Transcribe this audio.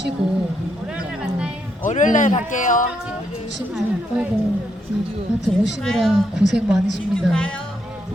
쉬고. 월요일 날 갈게요. 진주, 아이고, 하여튼 오시느라 고생 많으십니다.